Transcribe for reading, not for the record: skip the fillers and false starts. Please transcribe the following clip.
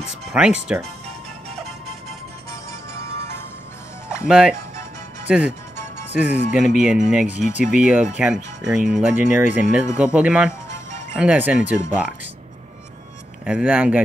Prankster. But since this is gonna be a next YouTube video of capturing legendaries and mythical Pokemon, I'm gonna send it to the box. And then I'm gonna